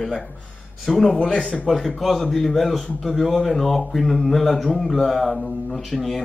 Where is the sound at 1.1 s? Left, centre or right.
Centre.